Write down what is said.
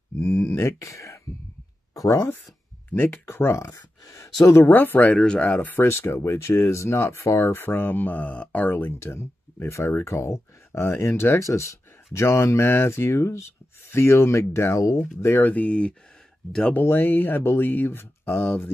Nick Croth? Nick Croth. So the Rough Riders are out of Frisco, which is not far from Arlington, if I recall, in Texas. John Matthews, Theo McDowell. They are the Double A, I believe, of